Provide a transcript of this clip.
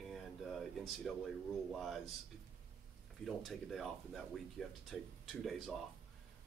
And NCAA rule-wise, if you don't take a day off in that week, you have to take 2 days off.